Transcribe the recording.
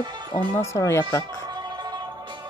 Ondan sonra yaprak.